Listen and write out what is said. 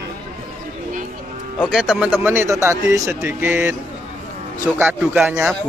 Oke teman-teman, itu tadi sedikit suka dukanya.